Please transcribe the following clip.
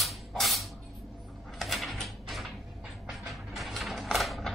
(no speech)